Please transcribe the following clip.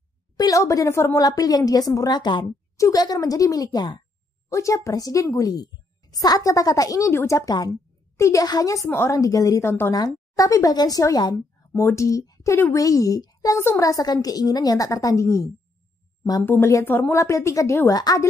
Pil obat dan formula pil yang dia sempurnakan juga akan menjadi miliknya, ucap Presiden Guli. Saat kata-kata ini diucapkan, tidak hanya semua orang di galeri tontonan, tapi bahkan Xiaoyan, Modi, dan Wei Yi langsung merasakan keinginan yang tak tertandingi. Mampu melihat formula pil tingkat dewa adalah